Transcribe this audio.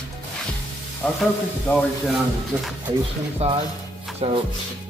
Our focus has always been on the dissipation side. So